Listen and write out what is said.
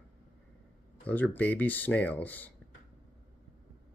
Those are baby snails.